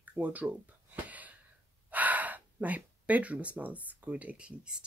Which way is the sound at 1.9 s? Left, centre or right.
Right.